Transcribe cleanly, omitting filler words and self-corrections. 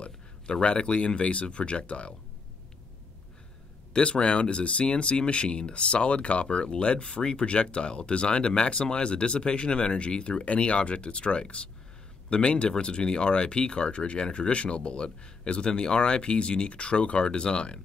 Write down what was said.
The Radically Invasive Projectile. This round is a CNC machined, solid copper, lead-free projectile designed to maximize the dissipation of energy through any object it strikes. The main difference between the RIP cartridge and a traditional bullet is within the RIP's unique trocar design.